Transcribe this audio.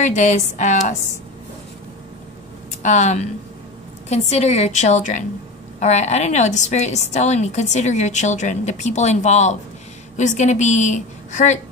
This as consider your children. All right, I don't know, the spirit is telling me consider your children, the people involved, who's going to be hurt.